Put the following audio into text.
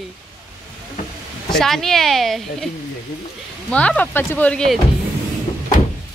शानी आहे मग पप्पाची पोरगी आहे ती.